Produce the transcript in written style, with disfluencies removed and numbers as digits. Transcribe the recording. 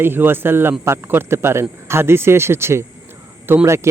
ওয়াসাল্লাম পাঠ করতে পারেন। হাদিসে এসেছে, তোমরা কি